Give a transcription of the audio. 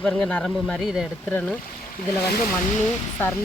பாருங்க, நரம்பு மாதிரி இதை எடுத்துடணும். இதில் வந்து மண் சரளி.